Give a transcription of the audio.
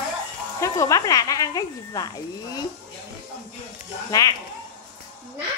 Thế cô bắp Lạc đang ăn cái gì vậy? Lạc.